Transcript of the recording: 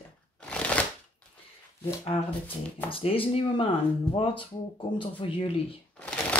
De aardetekens. Deze nieuwe maan, wat komt er voor jullie?